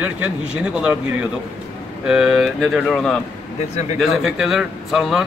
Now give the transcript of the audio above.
Girerken hijyenik olarak giriyorduk. Ne derler ona? Dezenfekteler salonların.